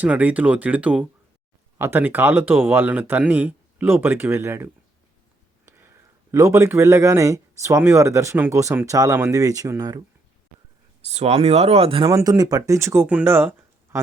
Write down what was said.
రీతిలో తిడుతూ అతని కాళ్ళతో వాళ్ళను తన్ని లోపలికి వెళ్ళాడు. లోపలికి వెళ్ళగానే స్వామివారి దర్శనం కోసం చాలామంది వేచి ఉన్నారు. స్వామివారు ఆ ధనవంతుణ్ణి పట్టించుకోకుండా.